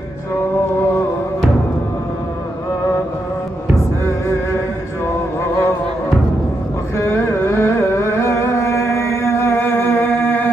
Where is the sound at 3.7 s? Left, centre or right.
Left.